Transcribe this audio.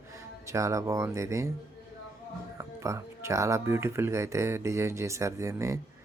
చాలా బాగుంది ఇది. అబ్బా, చాలా బ్యూటిఫుల్గా అయితే డిజైన్ చేశారు దీన్ని.